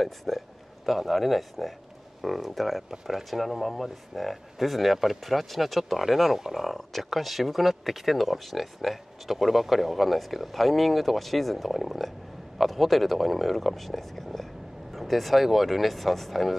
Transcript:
いですね。だから慣れないですね。うん、だからやっぱプラチナのまんまですね。ですね。やっぱりプラチナちょっとあれなのかな、若干渋くなってきてんのかもしれないですね。ちょっとこればっかりは分かんないですけど、タイミングとかシーズンとかにもね、あとホテルとかにもよるかもしれないですけどね。で最後はルネッサンスタイムズ。